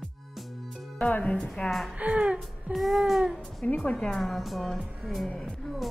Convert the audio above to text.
どうですか？ニコちゃんはこうして。